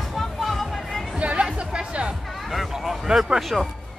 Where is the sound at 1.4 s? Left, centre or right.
Right.